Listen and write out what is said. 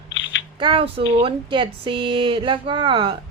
9074 แล้วก็